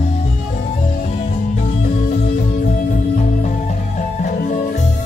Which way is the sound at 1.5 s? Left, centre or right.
Left.